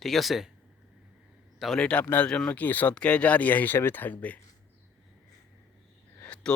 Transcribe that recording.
ঠিক আছে? তাহলে এটা আপনার জন্য কি সদকায়ে জারিয়া হিসাবে থাকবে। তো।